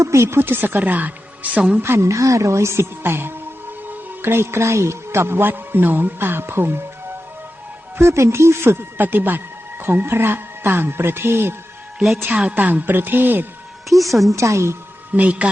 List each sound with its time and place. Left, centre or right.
0.0 s speech: right
1.8 s a woman's voice: right
7.9 s speech: right
12.5 s speech: right
13.9 s a woman's voice: centre
14.3 s a woman's voice: right
15.1 s a man's voice: right